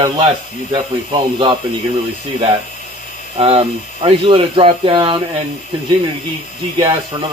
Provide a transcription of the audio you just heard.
Less, it definitely foams up and you can really see that. I usually let it drop down and continue to degas for another